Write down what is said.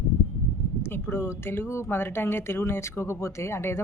ఇప్పుడు తెలుగు మదర్ టంగే తెలుగు నేర్చుకోకపోతే అంటే ఏదో.